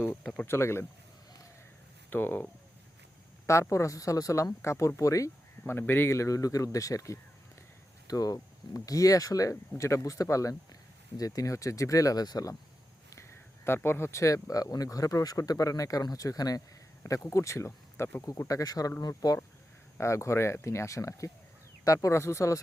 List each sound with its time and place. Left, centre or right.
0.4 s speech: left
2.0 s speech: left
3.4 s speech: left
5.6 s speech: left
6.1 s speech: left
8.0 s speech: left
11.2 s speech: left
11.5 s speech: left
13.1 s speech: left
17.2 s speech: left
18.4 s speech: left
20.0 s speech: left